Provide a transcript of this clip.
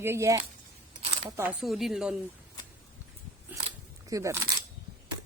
เยอะแยะ เขาต่อสู้ดิ้นรน คือแบบ